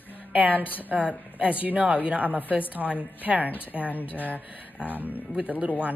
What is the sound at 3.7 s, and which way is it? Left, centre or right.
Speech, right.